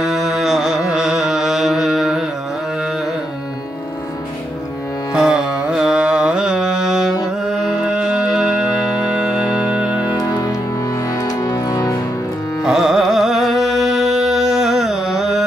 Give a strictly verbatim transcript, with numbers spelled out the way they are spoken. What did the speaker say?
Ah.